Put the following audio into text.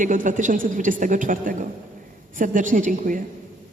2024. Serdecznie dziękuję.